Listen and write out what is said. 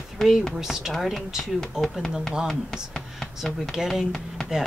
Three, we're starting to open the lungs. So we're getting that.